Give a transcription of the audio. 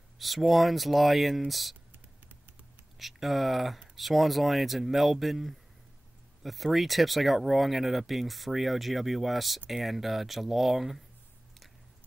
Swans, Lions, in Melbourne. The three tips I got wrong ended up being Freo, GWS, and Geelong.